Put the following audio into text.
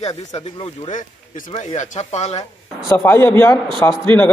अधिक से अधिक लोग जुड़े इसमें, ये अच्छा पहल है। सफाई अभियान शास्त्री नगर।